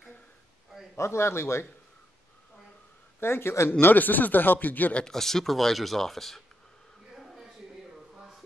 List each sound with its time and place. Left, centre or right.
0.9 s a man's voice: left
3.2 s a man's voice: left
3.8 s speech: left
4.9 s speech: centre
7.2 s a sound: centre